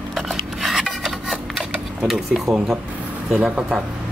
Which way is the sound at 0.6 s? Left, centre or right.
Centre.